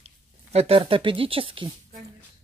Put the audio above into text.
Это ортопедический? Конечно.